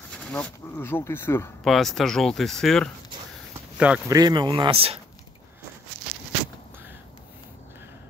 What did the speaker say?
На желтый сыр. Паста, желтый сыр. Так, время у нас.